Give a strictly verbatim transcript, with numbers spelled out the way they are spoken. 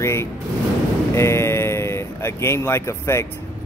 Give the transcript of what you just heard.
Create a, a game-like effect.